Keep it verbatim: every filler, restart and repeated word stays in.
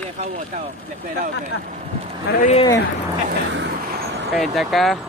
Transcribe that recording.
Dejado botado, le esperado que. Ahora bien. Gente, acá.